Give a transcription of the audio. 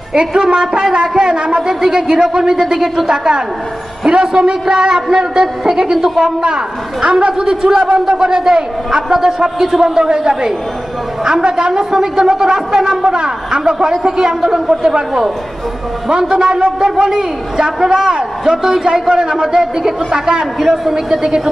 একটু মাথায় রাখেন, আমাদের দিকে, গৃহকর্মীদের দিকে একটু তাকান। গৃহ শ্রমিকরা আপনাদের থেকে কিন্তু কম না। আমরা যদি চুলা বন্ধ করে দেই, আপনাদের সবকিছু বন্ধ হয়ে যাবে। আমরা গার্মেন্টস শ্রমিকদের মতো রাস্তায় নামবো না, আমরা ঘরে থেকেই আন্দোলন করতে পারবো। মন্ত্রণালয়ের লোকদের বলি যে আপনারা যতই যাই করেন, আমাদের দিকে একটু তাকান, গৃহ শ্রমিকদের দিকে একটু।